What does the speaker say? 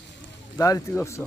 날이 뜨겁어.